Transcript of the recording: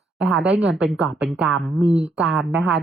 นะคะ ได้เงินเป็นกอบเป็นกำมีการนะคะ